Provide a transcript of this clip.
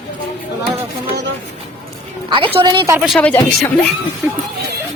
আগে চলে নি, তারপর সবাই যাবে সামনে।